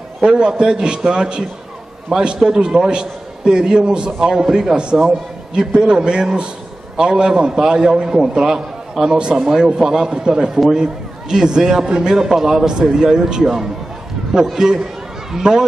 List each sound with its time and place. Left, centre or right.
0.2 s a man's voice: right